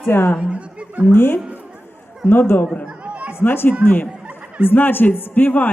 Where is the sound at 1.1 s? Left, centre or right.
Left.